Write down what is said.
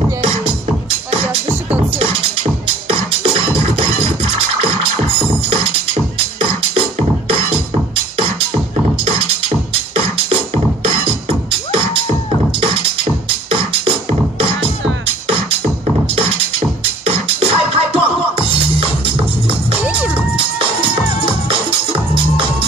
Они от души танцуют.